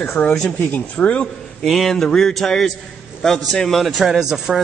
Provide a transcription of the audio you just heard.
Corrosion peeking through, and the rear tires about the same amount of tread as the front.